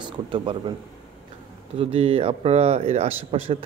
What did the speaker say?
করতে পারবেন। তো যদি আপনারা এর আশেপাশে।